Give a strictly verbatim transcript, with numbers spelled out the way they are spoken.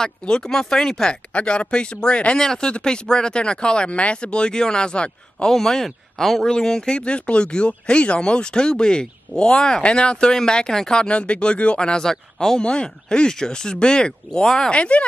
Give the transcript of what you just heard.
Like, look at my fanny pack. I got a piece of bread. And then I threw the piece of bread out there and I caught like a massive bluegill, and I was like, oh man, I don't really want to keep this bluegill. He's almost too big. Wow. And then I threw him back and I caught another big bluegill, and I was like, oh man, he's just as big. Wow. And then